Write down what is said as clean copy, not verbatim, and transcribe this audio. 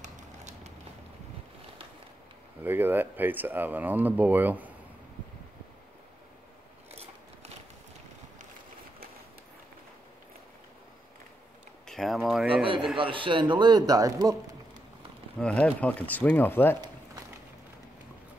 Look at that pizza oven on the boil. Come on in. I've even got a chandelier, Dave, look. I have, I can swing off that.